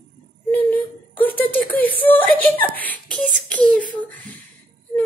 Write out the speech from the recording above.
No, no, guardate qui fuori. Che schifo.